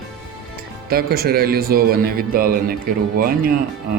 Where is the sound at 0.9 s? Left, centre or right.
Right.